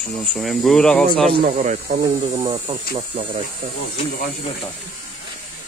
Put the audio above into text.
110 сом. Эми көбүрөөк алса Килограммына карайт, калыңдыгына, толщинасына карайт да. Зымды канча берет?